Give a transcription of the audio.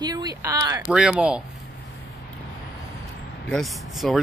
Here we are. Brea Mall. Yes, so we're